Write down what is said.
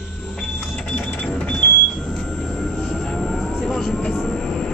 C'est bon, je vais passer.